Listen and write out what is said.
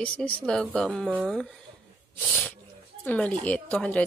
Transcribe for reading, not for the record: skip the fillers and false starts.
This is Lagama. Maliit, 200.